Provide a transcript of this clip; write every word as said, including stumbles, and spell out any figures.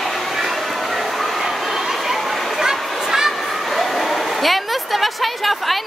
Ja, ihr müsst da wahrscheinlich auf eine